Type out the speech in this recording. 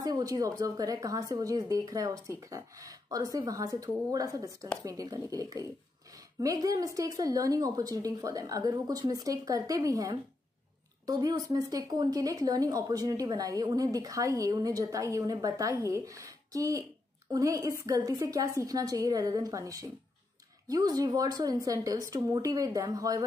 से वो चीज़ ऑब्जर्व कर रहा है, कहाँ से वो चीज़ देख रहा है और सीख रहा है, और उसे वहाँ से थोड़ा सा डिस्टेंस मेंटेन करने के लिए कहिए। Make their mistakes a learning opportunity for them. अगर वो कुछ मिस्टेक करते भी हैं तो भी उस मिस्टेक को उनके लिए एक लर्निंग अपॉर्चुनिटी बनाइए, उन्हें दिखाइए, उन्हें जताइए, उन्हें बताइए कि उन्हें इस गलती से क्या सीखना चाहिए rather than punishing. Use rewards और incentives to motivate them, however.